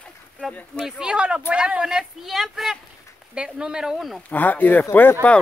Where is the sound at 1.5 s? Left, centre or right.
Right; by 2.8 s centre.